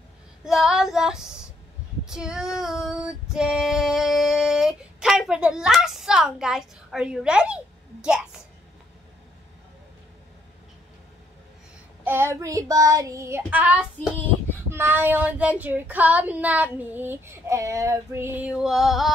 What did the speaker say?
Loves us today. Time for the last song, guys. Are you ready? Yes. Everybody, I see my own adventure coming at me. Everyone.